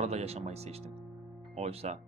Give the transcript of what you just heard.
Orada yaşamayı seçtim. Oysa.